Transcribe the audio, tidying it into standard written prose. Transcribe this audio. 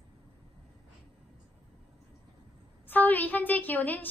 서울 위 현재 기온은